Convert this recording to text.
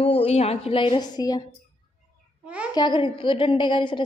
तू यहाँ की लाई रस्सी है? क्या करी तू डंडे का?